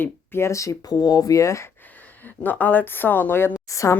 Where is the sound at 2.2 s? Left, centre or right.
Left.